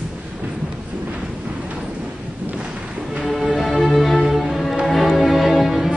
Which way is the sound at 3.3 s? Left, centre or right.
Centre.